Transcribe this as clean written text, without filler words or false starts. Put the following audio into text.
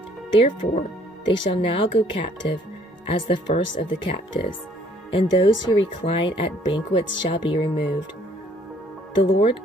Therefore they shall now go captive as the first of the captives, and those who recline at banquets shall be removed. The Lord